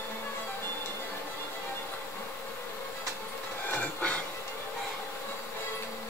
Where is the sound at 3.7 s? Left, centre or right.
Centre.